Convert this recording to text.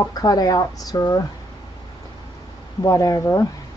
Cutouts or whatever.